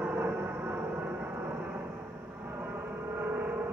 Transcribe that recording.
(no speech)